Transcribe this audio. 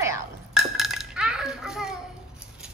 了。